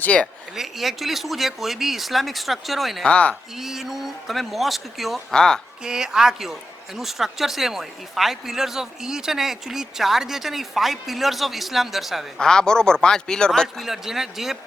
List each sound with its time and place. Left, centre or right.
0.0 s speech: centre
0.5 s a woman's voice: centre
3.0 s speech: centre
3.5 s a woman's voice: centre
5.8 s a woman's voice: centre
12.4 s speech: centre
13.8 s a woman's voice: centre